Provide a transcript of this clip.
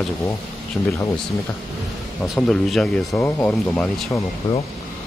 가지고 준비를 하고 있습니다. 선도를 유지하기 위해서 얼음도 많이 채워 놓고요.